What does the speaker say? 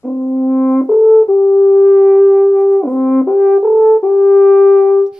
(no speech)